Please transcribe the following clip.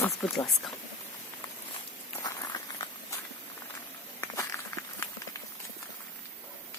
Ось, будь ласка.